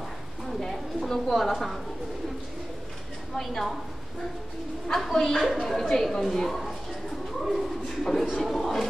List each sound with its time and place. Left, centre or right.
0.5 s a woman's voice: centre
3.3 s a woman's voice: centre
4.9 s speech: centre